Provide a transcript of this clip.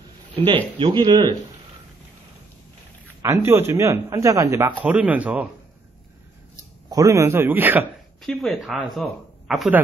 근데 여기를 안 띄워주면 환자가 이제 막 걸으면서 여기가 피부에 닿아서 아프다.